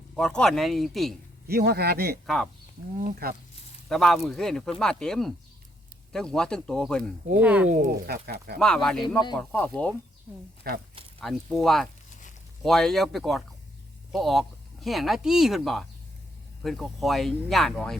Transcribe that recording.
กอดข้อในจริง ผีหัวขาดนี่ ๆครับ อืมครับ แต่ว่ามื้อคืนนี่เพิ่นมาเต็มทั้งหัวทั้งโตเพิ่น โอ้ ครับครับครับ มาว่านี่มากอดข้อผม ครับ อันปูว่าคอยอย่าไปกอดพอออกแห้งนะตี้เพิ่นบ่เพิ่นก็คอยย่านออกให้